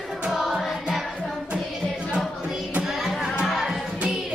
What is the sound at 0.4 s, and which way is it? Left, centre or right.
Music, centre.